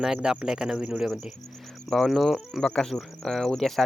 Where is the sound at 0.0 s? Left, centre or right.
Centre.